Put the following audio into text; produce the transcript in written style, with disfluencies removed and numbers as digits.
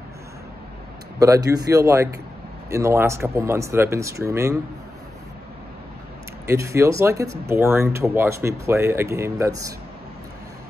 But I do feel like in the last couple months that I've been streaming, it feels like it's boring to watch me play a game that's